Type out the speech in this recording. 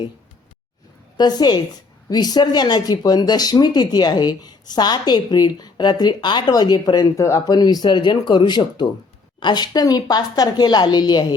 तसेच विसर्जनाची पण दशमी तिथी आहे. 7 एप्रिल रात्री 8 वाजेपर्यंत आपण विसर्जन करू शकतो. अष्टमी 5 तारखेला आलेली आहे.